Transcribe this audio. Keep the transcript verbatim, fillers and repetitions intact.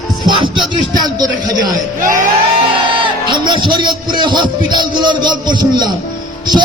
স্পষ্ট দৃষ্টান্ত দেখা যায়। আমরা শরীয়তপুরের হসপিটালগুলোর গল্প শুনলাম।